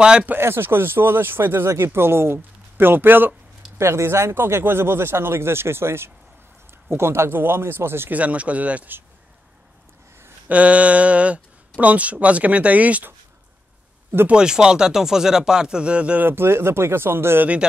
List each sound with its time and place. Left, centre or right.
0.0 s speech: centre
0.4 s speech: right
3.7 s speech: right
8.1 s speech: right
10.5 s speech: right
14.3 s speech: centre
16.2 s speech: right